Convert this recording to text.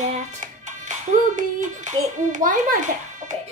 That will be. Okay, why am I back? Okay.